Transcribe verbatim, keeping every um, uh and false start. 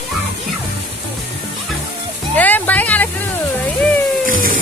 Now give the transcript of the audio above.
Eh, Mbak yang ngalih dulu. Ih.